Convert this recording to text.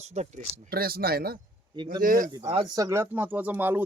सुद्धा ट्रेस नाही. ट्रेस नाही ना? म्हणजे एकदम healthy बाग. आज सगळ्यात महत्वाचा माल.